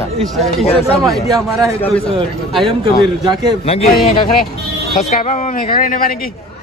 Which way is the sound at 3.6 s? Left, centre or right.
Centre.